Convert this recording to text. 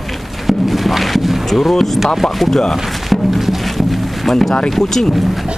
Jurus tapak kuda mencari kucing.